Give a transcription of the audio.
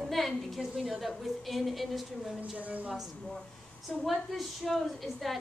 Men, because we know that within industry, women generally lost more. So what this shows is that